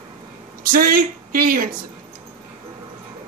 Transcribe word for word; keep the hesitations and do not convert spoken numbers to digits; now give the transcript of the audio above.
See? He even.